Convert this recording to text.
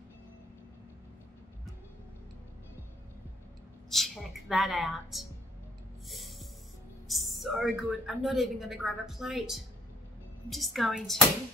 Check that out. So good. I'm not even going to grab a plate. I'm just going to.